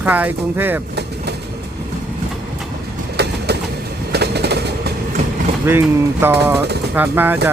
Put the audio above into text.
คายกรุงเทพ วิ่งต่อถัดมาจาก